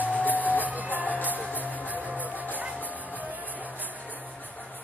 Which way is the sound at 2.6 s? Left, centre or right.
Right.